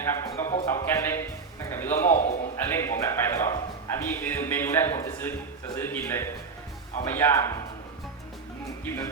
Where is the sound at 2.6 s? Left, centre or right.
Centre.